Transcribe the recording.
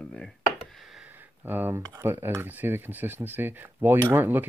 There. But as you can see, the consistency, while you weren't looking.